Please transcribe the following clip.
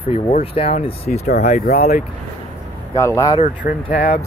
For your washdown, it's SeaStar hydraulic. Got a ladder, trim tabs.